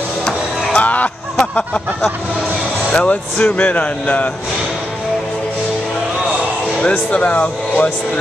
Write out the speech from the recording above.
Now let's zoom in on Mr. Mouth +3.